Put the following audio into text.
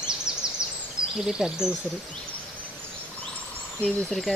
ఇది పెద్ద ఉసిరి. ఈ ఉసిరికాయ.